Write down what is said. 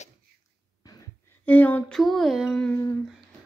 Et en tout,